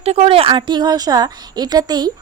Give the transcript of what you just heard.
একটা করে আঁটি ঘষা, এটাতেই।